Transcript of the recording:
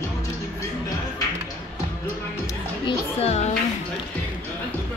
It's